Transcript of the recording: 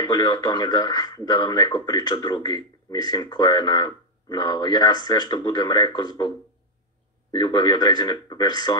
Najbolje o tome da vam neko priča drugi, mislim, ko je na ovo. Ja sve što budem rekao zbog ljubavi određene persone.